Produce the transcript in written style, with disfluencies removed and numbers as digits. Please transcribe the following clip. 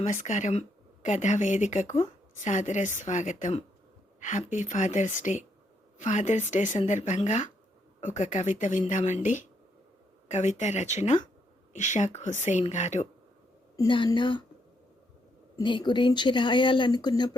నమస్కారం. కథా వేదికకు సాదర స్వాగతం. Happy Father's Day. Father's Day సందర్భంగా ఒక కవిత విందామండి. కవిత రచన ఇషాక్ హుస్సేన్ గారు. నాన్న, నీ గురించి రాయాలనుకున్నప్పుడు.